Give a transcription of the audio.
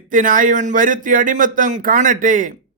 നിത്യനായവൻ വരുത്തിയ അടിമത്തം കാണട്ടെ.